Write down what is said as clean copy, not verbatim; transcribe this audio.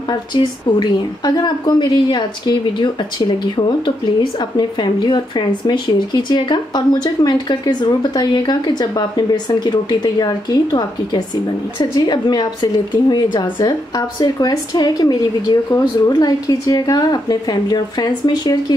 हर चीज़ पूरी है। अगर आपको मेरी ये आज की वीडियो अच्छी लगी हो तो प्लीज़ अपने फैमिली और फ्रेंड्स में शेयर कीजिएगा और मुझे कमेंट करके ज़रूर बताइएगा कि जब आपने बेसन की रोटी तैयार की तो आपकी कैसी बनी। अच्छा जी, अब मैं आपसे लेती हूँ इजाज़त। आपसे रिक्वेस्ट है कि मेरी वीडियो को ज़रूर लाइक कीजिएगा, अपने फैमिली और फ्रेंड्स में शेयर कीजिएगा।